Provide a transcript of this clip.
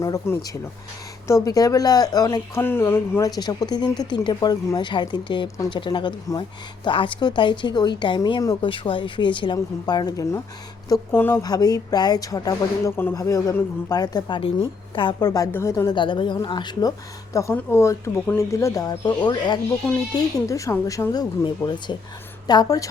অন্যরকমই ছিল। তো বিকেলবেলা অনেকক্ষণ আমি ঘুমানোর চেষ্টা, প্রতিদিন তো 3টের পরে ঘুমাই, 3:30 3:45 নাগাদ ঘুমাই। তো আজকেও তাই ঠিক ওই টাইমেই আমি ওকে শুয়েছিলাম ঘুম পাড়ানোর জন্য। তো কোনোভাবেই প্রায় 6টা পর্যন্ত কোনোভাবেই ওকে আমি ঘুম পাড়াতে পারিনি। তারপর বাধ্য হয়ে তোমাদের দাদাভাই যখন আসলো তখন ও একটু বকুনি দিল, দেওয়ার পর ওর এক বকুনিতেই কিন্তু সঙ্গে সঙ্গে ও ঘুমিয়ে পড়েছে। তারপর।